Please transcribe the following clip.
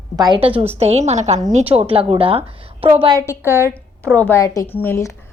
బయట చూస్తే మనకు అన్ని చోట్ల కూడా probiotic curd, probiotic milk,